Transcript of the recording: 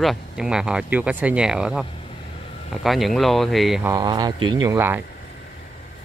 Rồi, nhưng mà họ chưa có xây nhà ở thôi. Có những lô thì họ chuyển nhượng lại.